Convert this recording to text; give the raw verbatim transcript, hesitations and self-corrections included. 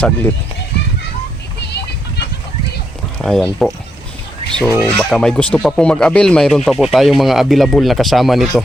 Saglit. Ayan po. So baka may gusto pa po mag-avail, mayroon pa po tayong mga available na kasama nito.